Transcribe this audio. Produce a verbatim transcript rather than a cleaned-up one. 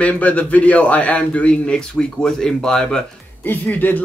Remember the video I am doing next week with Imbibe. If you did